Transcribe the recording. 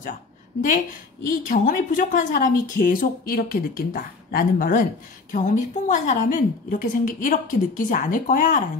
근데 이 경험이 부족한 사람이 계속 이렇게 느낀다 라는 말은 경험이 풍부한 사람은 이렇게 느끼지 않을 거야 라는.